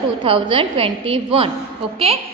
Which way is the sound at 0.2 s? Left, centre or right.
Right.